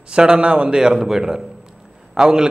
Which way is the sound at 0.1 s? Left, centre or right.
Right.